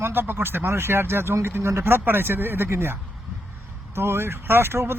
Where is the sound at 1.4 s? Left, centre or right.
Right.